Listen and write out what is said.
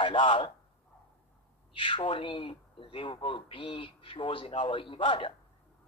Halal, surely there will be flaws in our ibadah.